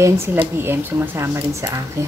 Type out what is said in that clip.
Then sila DM sumasama rin sa akin.